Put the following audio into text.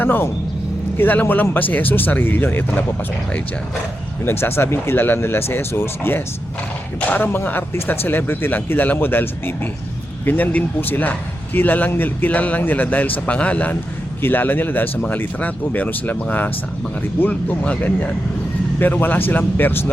Tanong, kilala mo lang ba si Jesus sa relihiyon? Ito na po, pasok tayo dyan. Yung nagsasabing kilala nila si Jesus, yes. Yung parang mga artista at celebrity lang, kilala mo dahil sa TV. Ganyan din po sila. Kilala lang nila dahil sa pangalan, kilala nila dahil sa mga litrato, meron sila mga rebulto, mga ganyan. Pero wala silang personal.